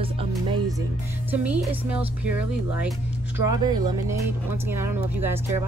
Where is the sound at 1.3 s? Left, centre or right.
Centre.